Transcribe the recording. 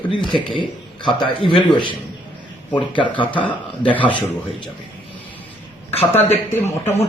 April থেকে খাতা evaluation, পরীক্ষার খাতা দেখা শুরু হয়ে যাবে। খাতা দেখতে মোটামুটি।